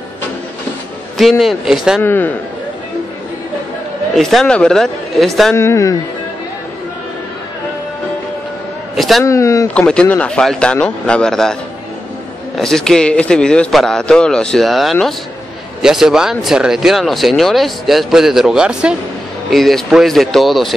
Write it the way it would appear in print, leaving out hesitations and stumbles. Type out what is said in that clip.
La verdad, están cometiendo una falta, ¿no? La verdad. Así es que este video es para todos los ciudadanos. Ya se van, se retiran los señores, ya después de drogarse y después de todo, señores.